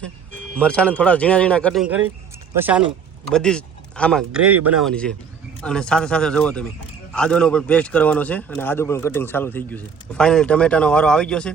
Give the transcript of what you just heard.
મરચાંને થોડા ઝીણા ઝીણા કટિંગ કરી પછી આની બધી જ આમાં ગ્રેવી બનાવવાની છે. અને સાથે સાથે જુઓ તમે, આદુનો પણ પેસ્ટ કરવાનો છે અને આદુ પણ કટિંગ ચાલુ થઈ ગયું છે. ફાઇનલી ટમેટાનો વારો આવી ગયો છે.